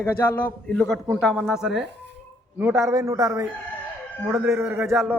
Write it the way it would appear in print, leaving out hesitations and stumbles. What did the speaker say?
గజాల్లో ఇల్లు కట్టుకుంటామన్నా సరే 160 160 320 గజాల్లో.